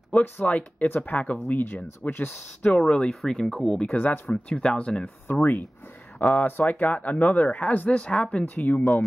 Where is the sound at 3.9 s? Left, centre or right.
Left.